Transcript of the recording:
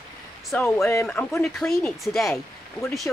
So I'm going to clean it today. I'm going to show